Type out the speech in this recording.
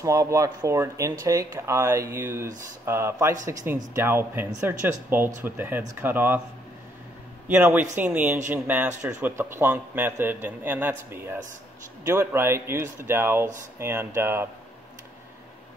Small block Ford intake, I use 5/16 dowel pins. They're just bolts with the heads cut off. You know, we've seen the engine masters with the plunk method, and that's BS. Do it right, use the dowels, and